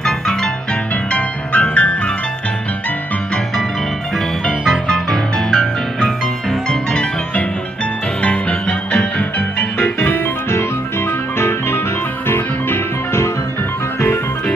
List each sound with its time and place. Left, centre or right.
0.0 s music: centre
1.1 s music: left
4.5 s music: centre
5.1 s music: centre
8.2 s music: left
11.3 s music: left